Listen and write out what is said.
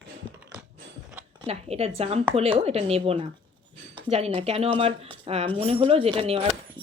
না, এটা জাম্প হলেও এটা নেব না, জানি না কেন আমার মনে হলো যে এটা নেওয়ার।